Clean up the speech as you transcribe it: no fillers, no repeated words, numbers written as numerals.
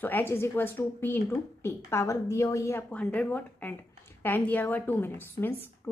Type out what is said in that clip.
So H is equals to P into T. Power दिया हुआ है आपको 100 watt and time दिया हुआ है 2 minutes, means 2।